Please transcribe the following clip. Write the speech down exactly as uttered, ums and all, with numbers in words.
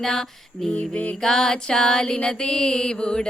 నీవేగా చాలిన దేవుడ.